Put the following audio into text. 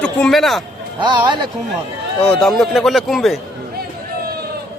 একটু কমবে না? হ্যাঁ, আইলে কম হবে। ও, দাম দক্ষিণা করলে কমবে।